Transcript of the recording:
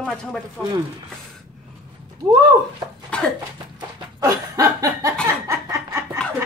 My tongue about to fall. Woo!